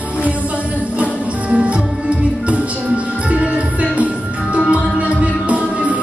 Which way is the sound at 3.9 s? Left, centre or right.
Right.